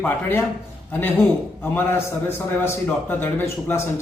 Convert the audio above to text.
પાટડિયા અને હું અમારા સર્વેશ્વર રહેવાસી ડૉક્ટર ધરણીભાઈ શુક્લા.